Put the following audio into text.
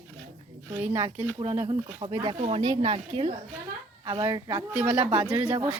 তো এই নারকেল কুড়ানো এখন হবে। দেখো অনেক নারকেল। আবার রাত্রিবেলা বাজারে যাব।